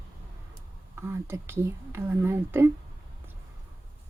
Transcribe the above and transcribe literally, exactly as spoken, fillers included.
А, такі елементи.